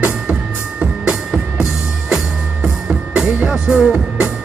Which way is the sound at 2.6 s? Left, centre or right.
Centre.